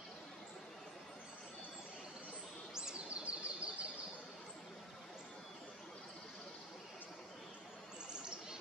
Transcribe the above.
(no speech)